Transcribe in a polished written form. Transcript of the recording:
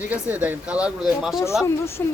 ঠিক আছে, দেখেন কালারগুলো দেখেন মাশাআল্লাহ। সুন্দর সুন্দর।